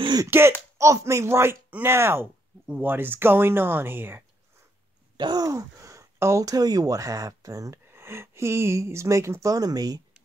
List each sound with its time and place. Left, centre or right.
0.3 s speech: right
5.1 s groan: right
5.5 s speech: right
7.9 s speech: right